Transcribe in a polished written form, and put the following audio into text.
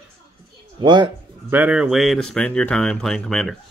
What better way to spend your time playing Commander?